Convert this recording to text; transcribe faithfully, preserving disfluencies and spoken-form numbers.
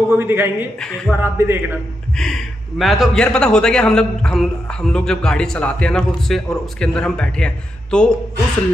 को भी दिखाएंगे, एक बार आप भी देखना। मैं तो यार पता होता क्या, हम लोग हम हम लोग जब गाड़ी चलाते हैं ना खुद से और उसके अंदर हम बैठे हैं तो उस।